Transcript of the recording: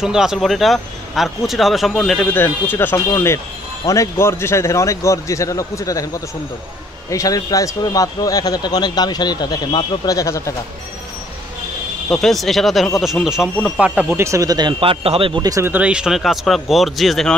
সুন্দর আঁচল বডিটা, আর কুচিটা হবে সম্পূর্ণ নেটের ভিতরে। দেখেন কুচিটা সম্পূর্ণ নেট, অনেক গর্জিয়াস শাড়ি দেখেন, অনেক গর্জিয়াস। এটা হলো কুচিটা দেখেন কত সুন্দর। এই শাড়ির প্রাইস পড়বে মাত্র 1000 টাকা, অনেক দামি শাড়ি এটা দেখেন, মাত্র প্রাইস 1000 টাকা। তো ফ্রেন্ডস এই শাড়িটা দেখেন কত সুন্দর, সম্পূর্ণ পাটটা বুটিক্সের ভিতরে দেখেন, পাটটা হবে বুটিক্সের ভিতরে স্টোনের কাজ করা, গর্জিয়াস দেখেন।